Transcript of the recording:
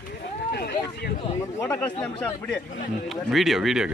Photo ಕಳಿಸ್ತೀನಿ ಅಂಶ ಅದು ಬಿಡಿ. ವಿಡಿಯೋಗೆ.